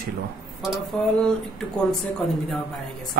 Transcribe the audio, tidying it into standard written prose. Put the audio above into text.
ছিল? ফলাফল একটু কমছে, কদিন ভিতরে আবার বাড়ে গেছে।